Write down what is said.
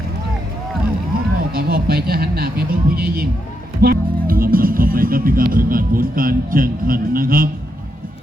เฮาเว้าก็เว้าไปจะหันหน้าไปเบิ่งผู้ใหญ่ยิ้ม ลำดับต่อไปก็เป็นการประกาศผลการแข่งขันนะครับ